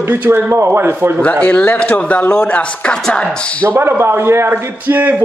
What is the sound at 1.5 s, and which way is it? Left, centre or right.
Speech, left.